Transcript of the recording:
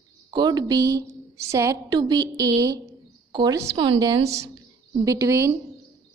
Could be said to be a correspondence between.